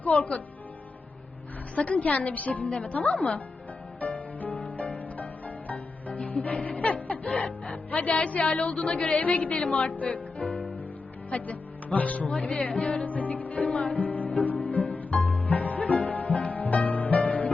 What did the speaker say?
Korkun. Sakın kendine bir şey yapayım deme, tamam mı? Hadi her şey hallolduğuna göre eve gidelim artık. Hadi. Ah sonunda. Hadi. Gidiyoruz, hadi gidelim artık.